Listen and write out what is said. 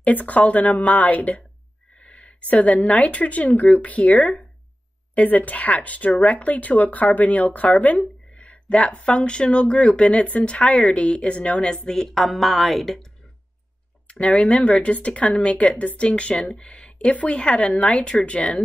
It's called an amide. So the nitrogen group here is attached directly to a carbonyl carbon. That functional group in its entirety is known as the amide. Now remember, just to kind of make a distinction, if we had a nitrogen